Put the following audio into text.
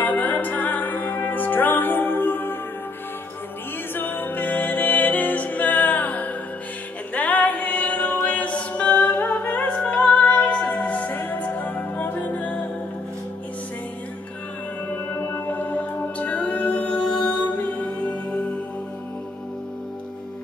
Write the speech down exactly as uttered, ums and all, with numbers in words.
The time is drawing near, and he's opening his mouth, and I hear the whisper of his voice as the sands come pouring out. He's saying, come to me.